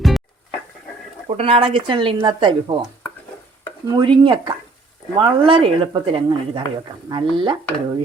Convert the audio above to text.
കുട്ടനാടൻ കിച്ചണിൽ ഇന്നത്തെ വിഭവം മുരിങ്ങക്ക. വളരെ എളുപ്പത്തിൽ എങ്ങനെ ഒരു കറി വെക്കാം. നല്ല ഒരു.